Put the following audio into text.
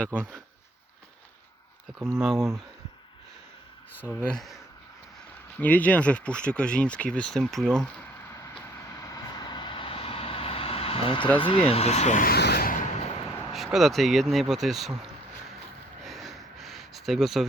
Taką małą sowę. Nie wiedziałem, że w Puszczy Kozienickiej występują. Ale teraz wiem, że są. Szkoda tej jednej, bo to jest z tego co